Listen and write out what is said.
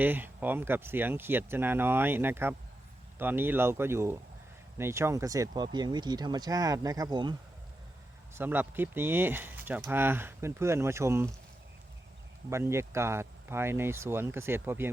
พร้อมกับเสียงเขียดจนาน้อยนะครับ ตอนนี้เราก็อยู่ ในช่องเกษตรพอเพียงวิถีธรรมชาตินะครับผม สำหรับคลิปนี้จะพาเพื่อนๆมาชม บรรยากาศภายในสวนเกษตรพอเพียง